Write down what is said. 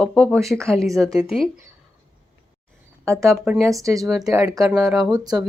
आपोआप अशी खाली जाते ती. आता आपण या स्टेजवरती ॲड करणार आहोत चवी.